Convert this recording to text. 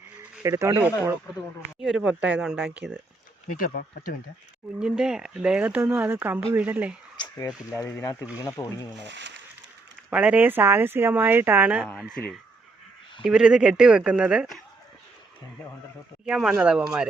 എടുത്തോണ്ട് പൊക്കോളും. ഈ ഒരു പൊത്താ ഇത് ഉണ്ടാക്കിയത്. നിൽക്കപ്പാ, ഒറ്റ മിനിറ്റ്. കുഞ്ഞിന്റെ ദേഹത്തൊന്നും അത് കമ്പ് വീഴല്ലേ? വീഴത്തില്ല, അത് ഇതിനകത്ത് വീണപ്പോൾ ഒടിഞ്ഞു വീണത്. വളരെ സാഹസികമായിട്ടാണ് ഇവരിത് കെട്ടിവെക്കുന്നത്. വന്നതാ അവന്മാര്.